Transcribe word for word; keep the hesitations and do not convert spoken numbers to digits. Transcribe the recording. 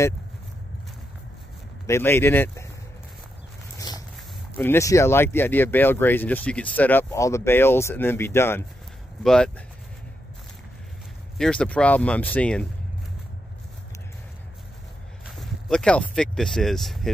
They laid in it. But initially, I liked the idea of bale grazing, just so you could set up all the bales and then be done. But here's the problem I'm seeing. Look how thick this is.